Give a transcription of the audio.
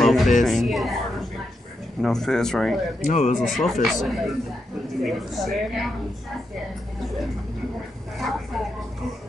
Fizz. No fizz, right? No, it was a slow fizz.